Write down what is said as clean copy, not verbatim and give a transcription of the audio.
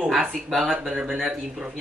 Asik banget, bener-bener improve-nya.